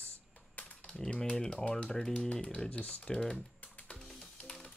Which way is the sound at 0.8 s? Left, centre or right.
Centre.